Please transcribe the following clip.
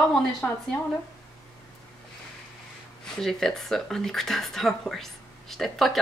Mon échantillon, là. J'ai fait ça en écoutant Star Wars. J'étais pas